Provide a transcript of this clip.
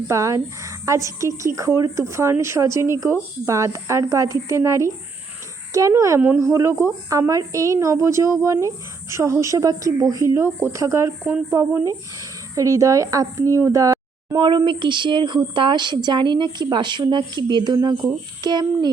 বান, আজকে কি ঘোর তুফান সজনী গো, বাঁধ আর বাঁধিতে নারী। কেন এমন হলো গো আমার এই নবযৌবনে, সহসা বা কি বহিল কোথাকার কোন পবনে। হৃদয় আপনি উদাস, মরমে কিসের হুতাশ, জানি না কি বাসনা কি বেদনা গো, কেমনে।